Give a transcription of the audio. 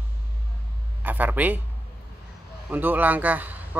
FRP. Untuk langkah